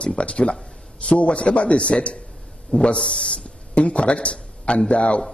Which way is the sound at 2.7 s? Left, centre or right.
Left.